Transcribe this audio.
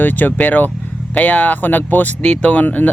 YouTube. Pero kaya ako nag-post dito.